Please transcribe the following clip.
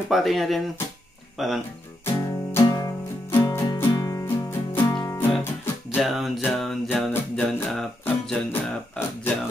Pattern natin, parang down, down, down, up, down, up, up, down, up, up, down.